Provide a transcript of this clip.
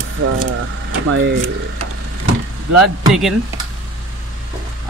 My blood taken.